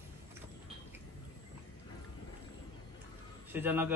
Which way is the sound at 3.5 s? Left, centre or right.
Centre.